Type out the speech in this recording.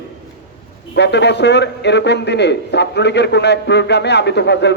গত বছর এরকম দিনে ছাত্রলীগের কোন এক প্রোগ্রামে আমি তোফাজ্জল।